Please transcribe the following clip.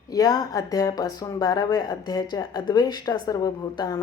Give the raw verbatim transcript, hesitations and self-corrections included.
या अध्यायापासून बाराव्या अध्यायाच्या अद्वेष्टा सर्व भूताना.